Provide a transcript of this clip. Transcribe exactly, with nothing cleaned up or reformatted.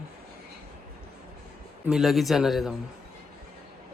मी लगेच येणार आहे जाऊन.